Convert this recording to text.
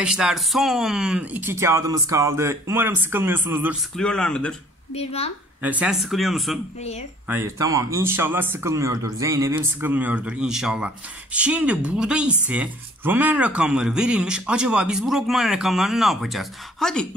Arkadaşlar son iki kağıdımız kaldı. Umarım sıkılmıyorsunuzdur. Sıkılıyorlar mıdır? Bilmem. Sen sıkılıyor musun? Hayır. Hayır, tamam. İnşallah sıkılmıyordur. Zeynep'im sıkılmıyordur inşallah. Şimdi burada ise Roman rakamları verilmiş. Acaba biz bu Roman rakamlarını ne yapacağız? Hadi.